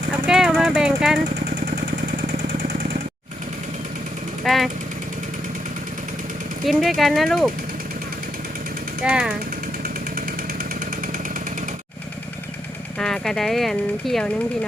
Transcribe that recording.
เอาแก้วมาแบ่งกัน ไป กินด้วยกันนะลูก จ้า หากระไดอันเที่ยวนึงพี่น้อง